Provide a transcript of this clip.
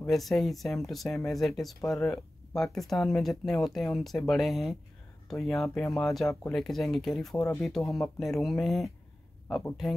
वैसे ही same to same as it is, पर पाकिस्तान में जितने होते हैं उनसे बड़े हैं। तो यहाँ पे हम आज आपको लेके जाएंगे कैरीफोर। अभी तो हम अपने रूम में हैं, अब उठेंगे।